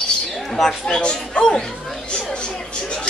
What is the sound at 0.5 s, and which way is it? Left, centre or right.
Speech, centre.